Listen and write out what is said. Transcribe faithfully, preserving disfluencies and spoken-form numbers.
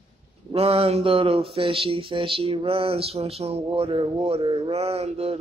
Run, little fishy, fishy, run, swim, swim, water, water, run, little.